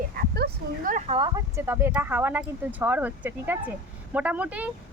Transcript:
এত সুন্দর হাওয়া হচ্ছে, তবে এটা হাওয়া না কিন্তু ঝড় হচ্ছে, ঠিক আছে? মোটামুটি।